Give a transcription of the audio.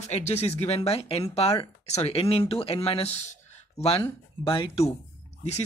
Edges is given by n into n minus 1 by 2. This is